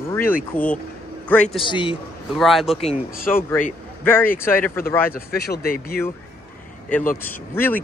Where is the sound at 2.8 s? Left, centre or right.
Left.